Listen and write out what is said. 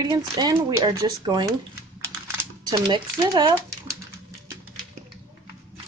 Ingredients in, we are just going to mix it up.